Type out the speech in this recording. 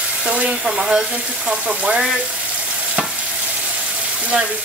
So waiting for my husband to come from work. He's gonna be